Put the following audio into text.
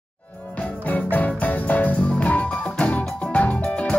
(no speech)